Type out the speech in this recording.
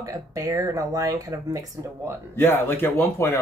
A bear, and a lion kind of mixed into one. Yeah, like at one point I